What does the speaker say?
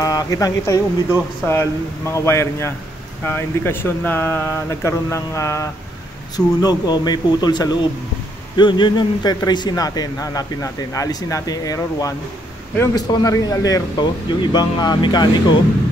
Kitang-kita yung umido sa mga wire niya. Indikasyon na nagkaroon ng sunog o may putol sa loob. Yun yung tetracein natin, hanapin natin. Alisin natin yung error 1. Ayun, gusto ko na rin alerto yung ibang mekaniko.